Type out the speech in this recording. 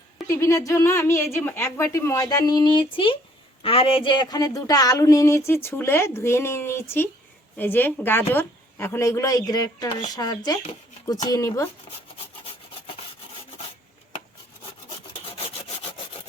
টিফিনের জন্য আমি এই যে এক বাটি ময়দা নিয়ে নিয়েছি, আর এই যে এখানে দুটো আলু নিয়ে নিয়েছি, ছুলে ধুয়ে নিয়ে নিয়েছি, এই যে গাজর। এখন এগুলো এই গ্রেটারের সাহায্যে কুচিয়ে নিব।